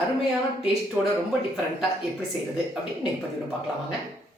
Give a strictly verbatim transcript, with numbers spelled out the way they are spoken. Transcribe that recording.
அருமையான டேஸ்ட்டோட ரொம்ப டிஃப்ரெண்ட்டாக எப்படி செய்கிறது அப்படின்னு இன்னைக்கு பதிவில் பார்க்கலாம் வாங்க.